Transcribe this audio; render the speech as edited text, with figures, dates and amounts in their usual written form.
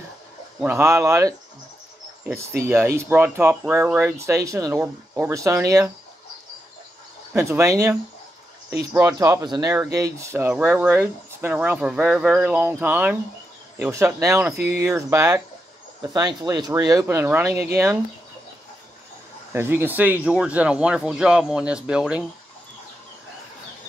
I want to highlight it. It's the East Broad Top Railroad Station in Orbisonia, Pennsylvania. East Broad Top is a narrow gauge railroad. It's been around for a very, very long time. It was shut down a few years back, but thankfully it's reopened and running again. As you can see, George's done a wonderful job on this building.